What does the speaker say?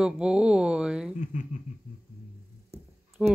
Good boy.